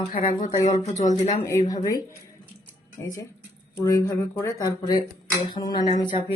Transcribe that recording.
মাখা রাখবো, তাই অল্প জল দিলাম এইভাবেই, এই যে পুরো এইভাবে করে। তারপরে এখন উনানে আমি চাপিয়ে।